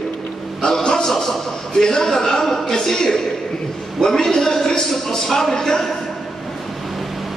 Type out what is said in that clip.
القصص في هذا الأمر كثير، ومنها قصة أصحاب الكهف.